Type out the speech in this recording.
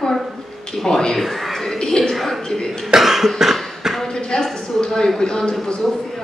Akkor Halljuk. Így van, kibékítjük. Na, hogyha ezt a szót halljuk, hogy antropozófia,